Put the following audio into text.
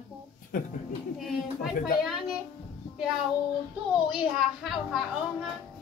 Ke faifai ange, te u tuʻu ʻi ha haʻohaʻonga,